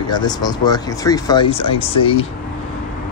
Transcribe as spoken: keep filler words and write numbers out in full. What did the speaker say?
Yeah, this one's working. Three phase A C.